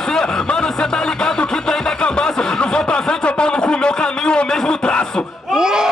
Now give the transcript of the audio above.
Mano, cê tá ligado que tu ainda é cabaço. Não vou pra frente, eu pau no cu, meu caminho é o mesmo traço.